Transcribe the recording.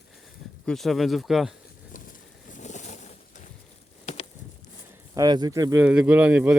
Krótsza wędrówka. Ale zwykle biorę regularnie worek.